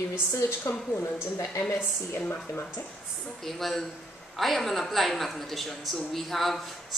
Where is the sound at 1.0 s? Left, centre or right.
Left.